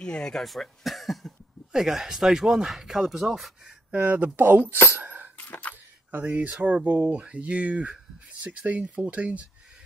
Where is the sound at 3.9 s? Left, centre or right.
Right.